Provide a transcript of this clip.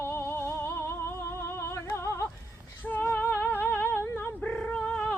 Ще нам,